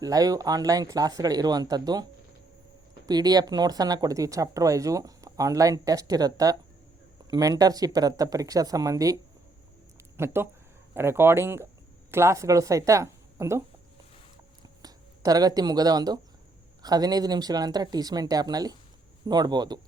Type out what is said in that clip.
Live online ಕ್ಲಾಸ್ಗಳು ಇರುವಂಥದ್ದು. PDF ನೋಟ್ಸನ್ನು ಕೊಡ್ತೀವಿ chapter wise. Online test ಇರುತ್ತೆ, ಮೆಂಟರ್ಶಿಪ್ ಇರುತ್ತೆ ಪರೀಕ್ಷಾ ಸಂಬಂಧಿ ಮತ್ತು ರೆಕಾರ್ಡಿಂಗ್ ಕ್ಲಾಸ್ಗಳು ಸಹಿತ ಒಂದು ತರಗತಿ ಮುಗಿದ ಒಂದು 15 ನಿಮಿಷಗಳ ನಂತರ ಟೀಚ್ಮೆಂಟ್ ಆ್ಯಪ್ನಲ್ಲಿ ನೋಡ್ಬೋದು.